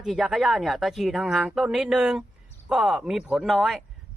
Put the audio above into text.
ฉีดยาฆ่าหญ้าเนี่ยแต่ฉีดห่างๆต้นนิดนึงก็มีผลน้อย